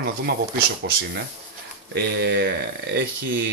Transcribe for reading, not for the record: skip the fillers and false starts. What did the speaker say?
Να δούμε από πίσω πώς είναι. Έχει